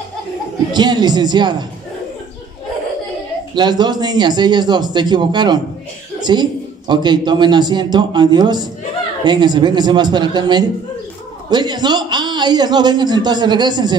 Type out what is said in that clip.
¿Quién, licenciada? Las dos niñas, ellas dos, se equivocaron. ¿Sí? Ok, tomen asiento, adiós. Vénganse, vénganse más para acá en medio. Ellas no, ah, ellas no, vénganse entonces, regrésense.